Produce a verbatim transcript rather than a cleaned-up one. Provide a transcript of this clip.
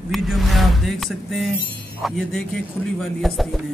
Video में आप देख सकते हैं। ये देखें खुली वाली आस्तीन है।